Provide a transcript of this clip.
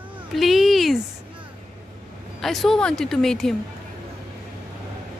Please. I so wanted to meet him.